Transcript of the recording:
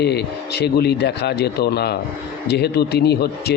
সেগুলি দেখা যেত না। যেহেতু তিনি হচ্ছেন।